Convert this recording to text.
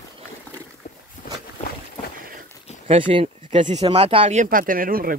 Que si se mata a alguien para tener un recuerdo.